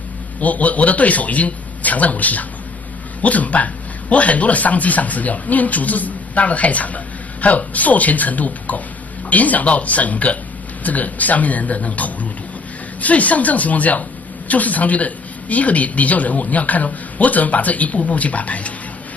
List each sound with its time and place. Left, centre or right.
0.4 s speech: left